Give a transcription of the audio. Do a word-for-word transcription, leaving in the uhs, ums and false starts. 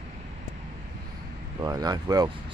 I don't know. Well,